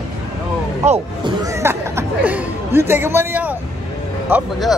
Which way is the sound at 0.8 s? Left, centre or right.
Centre.